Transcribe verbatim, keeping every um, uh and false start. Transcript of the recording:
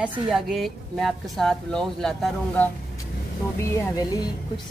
ऐसे ही आगे मैं आपके साथ व्लॉग्स लाता रहूँगा। तो अभी ये हवेली कुछ।